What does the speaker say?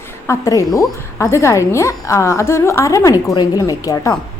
അത്രയേ ഉള്ളൂ. അത് കഴിഞ്ഞ് അതൊരു അരമണിക്കൂറെങ്കിലും വെക്കുക കേട്ടോ.